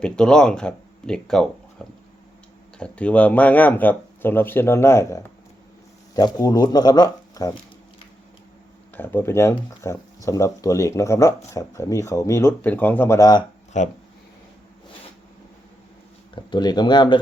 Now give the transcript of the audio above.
เป็นตัวร่องครับเลขเก้าครับ ก็ถือว่ามางามครับสำหรับเซียนนอนหน้าก็ จับคู่หลุดเนาะครับเนาะครับ ครับบ่เป็นหยังครับสำหรับตัวเลขเนาะครับเนาะครับก็มีเขามีหลุดเป็นของธรรมดาครับ ครับตัวเลขงามๆเลย